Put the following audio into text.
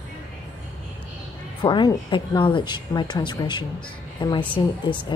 For I acknowledge my transgressions, and my sin is